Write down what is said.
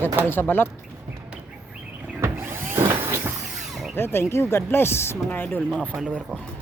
Pa rin sa balat. Okay, thank you. God bless mga idol, mga follower ko.